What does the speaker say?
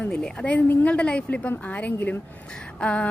അതായത് നിങ്ങളുടെ ലൈഫിലിപ്പം ആരെങ്കിലും